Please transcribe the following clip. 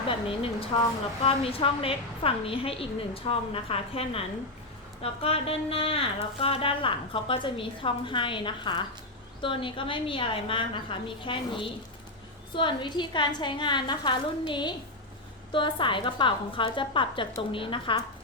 แบบนี้ 1 ช่อง แล้วก็มีช่องเล็กฝั่งนี้ให้อีก 1 ช่องนะคะ แค่นั้น แล้วก็ด้านหน้าแล้วก็ด้านหลังเขาก็จะมีช่องให้นะคะ ตัวนี้ก็ไม่มีอะไรมากนะคะ มีแค่นี้ ส่วนวิธีการใช้งานนะคะ รุ่นนี้ ตัวสายกระเป๋าของเขาจะปรับจากตรงนี้นะคะ